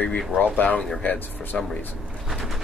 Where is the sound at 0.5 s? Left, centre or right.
Left.